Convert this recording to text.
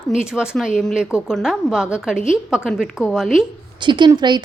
నీచు వాసన ఏం లేకోకుండా బాగా కడిగి పక్కన పెట్టుకోవాలి. Chicken fry.